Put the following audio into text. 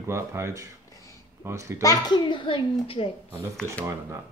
Good work, Paige. Nicely done. Back in the hundreds. I love the shine on that.